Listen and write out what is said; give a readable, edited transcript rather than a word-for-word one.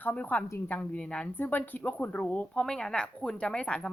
เขามีความจริงจังอยู่ในนั้น ซึ่งเปิ้ลคิดว่าคุณรู้ เพราะไม่งั้นอ่ะ คุณจะไม่สานสัม